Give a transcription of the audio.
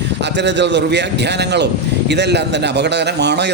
അത്തരത്തിലുള്ള ദുർവ്യാഖ്യാനങ്ങളും ഇതെല്ലാം തന്നെ അപകടകരമാണ്.